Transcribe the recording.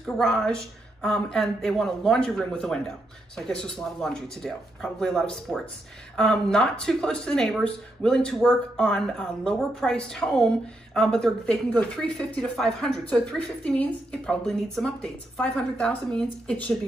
Garage, and they want a laundry room with a window. So I guess there's a lot of laundry to do, probably a lot of sports. Not too close to the neighbors, willing to work on a lower priced home, but they can go 350 to 500. So 350 means it probably needs some updates. 500,000 means it should be